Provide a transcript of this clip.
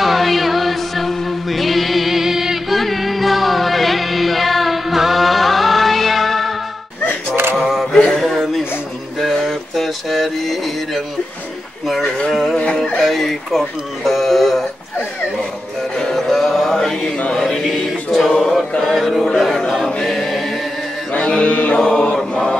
ആയുസ്സു നിൽക്കുന്നോരെല്ലാം മായ. കർത്താവേ, നിന്റെ ശരീരങ്ങൾ കൈക്കൊണ്ട് ഭക്തരതായി മരിച്ചോർക്കരുളണമേ നല്ലോർമ്മ.